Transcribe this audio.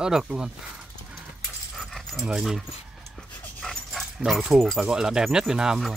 Được luôn. Mọi người nhìn, đầu thủ phải gọi là đẹp nhất Việt Nam luôn.